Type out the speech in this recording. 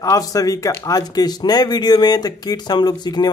आप सभी का आज के इस नए वीडियो में। तो किड्स हम लोग सीखने।